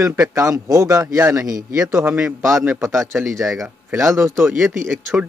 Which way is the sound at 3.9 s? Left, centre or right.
Right.